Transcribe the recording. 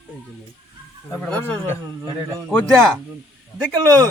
এই যে লই। কই যা? দেখলো।